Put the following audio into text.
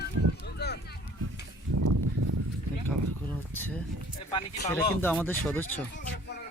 Colour করা হচ্ছে। এটা কিন্তু আমাদের সদস্য।